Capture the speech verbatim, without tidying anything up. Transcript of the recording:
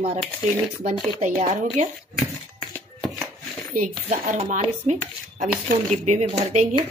हमारा प्रीमिक्स बन के तैयार हो गया। एक सामान इसमें। अब इसको हम डिब्बे में भर देंगे।